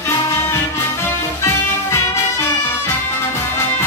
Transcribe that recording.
(no speech)